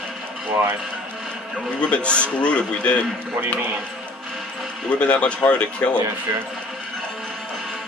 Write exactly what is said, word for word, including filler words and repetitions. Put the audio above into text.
Why? We would have been screwed if we didn't. What do you mean? It would have been that much harder to kill him. Yeah, sure.